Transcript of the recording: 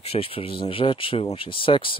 Przejść przez różne rzeczy, łącznie z seksem.